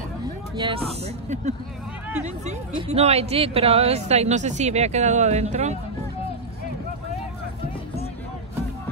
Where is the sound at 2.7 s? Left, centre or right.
Centre.